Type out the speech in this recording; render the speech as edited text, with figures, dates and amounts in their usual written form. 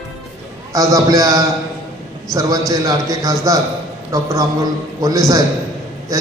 आज आपल्या सर्वांचे लाडके खासदार डॉक्टर अमोल कोल्हे साहेब.